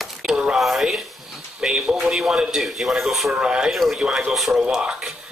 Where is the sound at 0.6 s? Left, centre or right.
Centre.